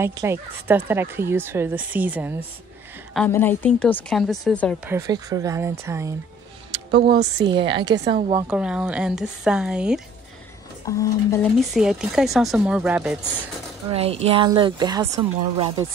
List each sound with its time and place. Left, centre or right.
0.0 s speech: centre
3.2 s speech: centre
4.9 s speech: centre
7.2 s speech: centre
8.5 s speech: centre
10.9 s speech: centre
11.5 s speech: centre
13.9 s speech: centre